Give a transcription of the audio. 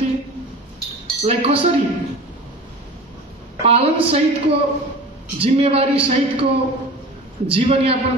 लाई कसरी पालन सहितको जिम्मेवारी सहितको जीवनयापन।